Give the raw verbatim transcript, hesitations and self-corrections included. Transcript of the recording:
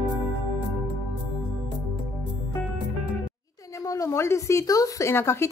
Aquí tenemos los moldecitos en la cajita.